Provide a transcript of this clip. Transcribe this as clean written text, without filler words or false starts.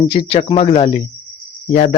चकमक झाली. या.